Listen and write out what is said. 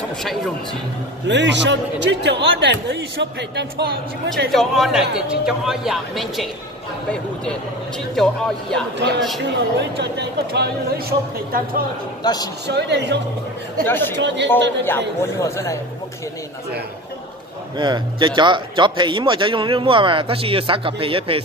Saib ib zaug ntxiv. Lawv sau 52 daim ntawd yeej sau phem tag nrho, tsis muaj 52 daim ces 52 yam me ntsis, peb hu tias 52 yam. Lawv tso cai koj rho, lawv sau phem tag nrho, tab sis sau ib daim zoo, tab sis paub yam puas nyuag xwb na, kuv muab qhia nej no. Ces cov phem yeej muaj, cov zoo yeej muaj mas, tab sis yus xav kom phem yuav phem.